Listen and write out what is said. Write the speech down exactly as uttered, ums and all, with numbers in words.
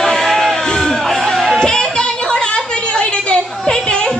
携帯にほらアプリを入れて、ペイペイ。